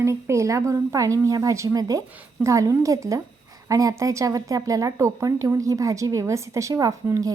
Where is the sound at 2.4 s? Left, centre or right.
Right.